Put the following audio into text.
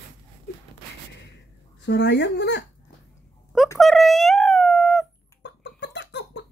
Suara ayam mana? Kukuruyuk.